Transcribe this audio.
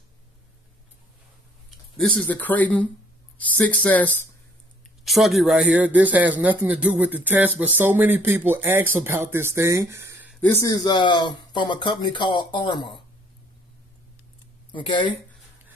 This is the Kraton 6S Truggy right here. This has nothing to do with the test, but so many people ask about this thing. This is from a company called Arrma. Okay.